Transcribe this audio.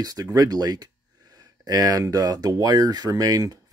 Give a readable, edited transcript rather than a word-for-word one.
The grid leak, and the wires remain.